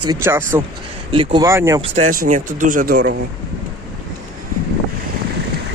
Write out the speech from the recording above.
Від часу лікування, обстеження, то дуже дорого.